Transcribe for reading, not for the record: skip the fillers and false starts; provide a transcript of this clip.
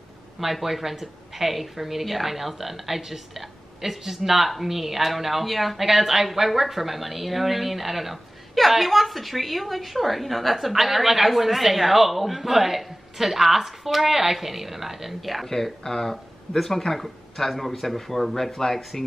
My boyfriend to pay for me to get my nails done. It's just not me. I don't know. Yeah. Like I work for my money, you know what I mean? I don't know. Yeah, if he wants to treat you, like, sure, you know, that's a very I mean, like, I wouldn't say no, but to ask for it, I can't even imagine. Yeah. Okay, this one kind of ties into what we said before. Red flag, seeing